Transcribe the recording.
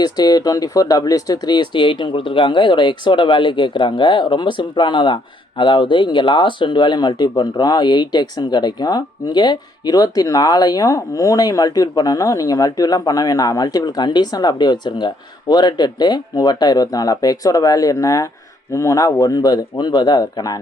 is to 24 double is to 3 is to 8ன்னு கொடுத்துருக்காங்க. இதோட எக்ஸோட வேல்யூ கேட்குறாங்க. ரொம்ப சிம்பிளானதான். அதாவது இங்கே லாஸ்ட் ரெண்டு வேல்யூ மல்டிபிள் பண்ணுறோம், 8 எக்ஸ்ன்னு கிடைக்கும். இங்கே 24ஐயும் மூணையும் மல்டிபிள் பண்ணணும். நீங்கள் மல்டிபிள்லாம் பண்ண வேணாம், மல்டிபிள் கண்டிஷனில் அப்படியே வச்சுருங்க. ஓர் எட்டு எட்டு, மூவட்டா 24. அப்போ எக்ஸோட வேல்யூ என்ன? மும்மூணா ஒன்பது. ஒன்பது அதற்கான.